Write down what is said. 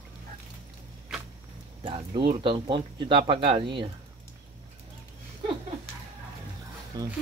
Tá duro, tá no ponto de dar pra galinha.